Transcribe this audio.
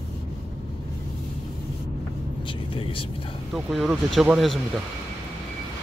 되겠습니다. 또 이렇게 접안했습니다.